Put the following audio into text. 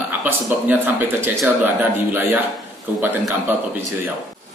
Apa sebabnya sampai tercecer berada di wilayah Kabupaten Kampar, Provinsi Riau?